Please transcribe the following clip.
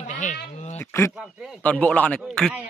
Krưt. Toàn bộ lò này krưt.